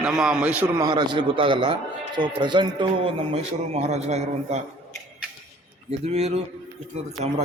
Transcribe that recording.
ನಮ್ಮ ಮೈಸೂರು ಮಹಾರಾಜರಿಗೆ ಗೊತ್ತಾಗಲ್ಲ. ಸೊ ಪ್ರೆಸೆಂಟು ನಮ್ಮ ಮೈಸೂರು ಮಹಾರಾಜರಾಗಿರುವಂಥ ಯದುವೀರು ಕೃಷ್ಣದತ್ತ ಚಾಮರಾಜ.